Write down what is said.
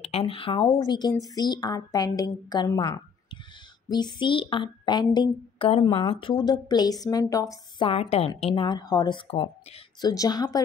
And how we can see our pending karma? We see our pending karma through the placement of Saturn in our horoscope. So जहाँ पर